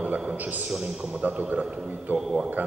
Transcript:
Della concessione in comodato gratuito o a